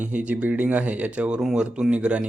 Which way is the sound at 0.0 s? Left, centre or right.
Centre.